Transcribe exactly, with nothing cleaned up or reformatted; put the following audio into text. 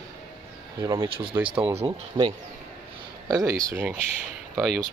Geralmente os dois estão juntos. Bem, mas é isso, gente. Tá aí os